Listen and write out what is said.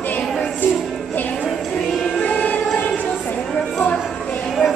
They were two, they were three little angels, they were four, they were.